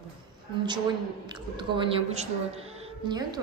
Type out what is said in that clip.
Ничего такого необычного нету.